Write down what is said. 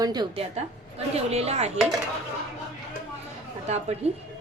पण ठेवते आता, पण ठेवलेलं आहे. आता आपण ही.